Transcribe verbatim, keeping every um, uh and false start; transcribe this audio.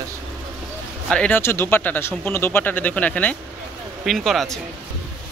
আর এটা হচ্ছে দোপাট্টাটা, সম্পূর্ণ দোপাট্টাটা দেখুন এখানে প্রিন্ট করা আছে।